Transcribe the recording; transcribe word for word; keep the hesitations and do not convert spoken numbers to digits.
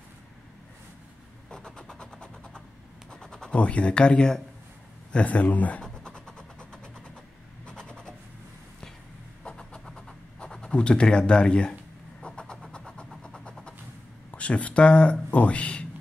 Όχι δεκάρια, δεν θέλουμε. Ούτε τριαντάρια. είκοσι επτά, όχι.